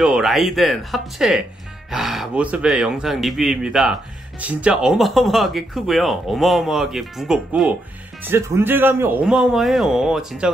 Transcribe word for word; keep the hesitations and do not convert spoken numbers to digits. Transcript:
라이덴 합체 야, 모습의 영상 리뷰입니다. 진짜 어마어마하게 크고요. 어마어마하게 무겁고 진짜 존재감이 어마어마해요. 진짜.